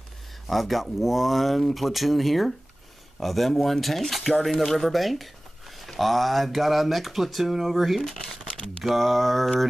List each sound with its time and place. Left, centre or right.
0.5 s speech: centre